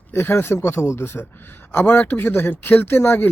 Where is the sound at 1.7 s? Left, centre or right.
Left.